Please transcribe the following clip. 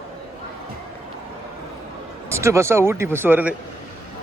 First பஸ்ஸாக ஊட்டி bus வருது.